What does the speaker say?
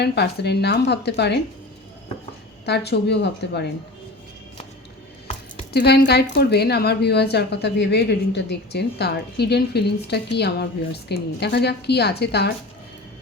পার্সনের নাম ভাবতে পারেন, তার ছবিও ভাবতে পারেন। ডিভাইন গাইড করবেন আমার ভিউয়ার্স যার কথা ভেবে রিডিংটা দেখছেন, তার হিডেন ফিলিংসটা কি আমার ভিউয়ার্সকে নিয়ে। দেখা যাক কি আছে তার।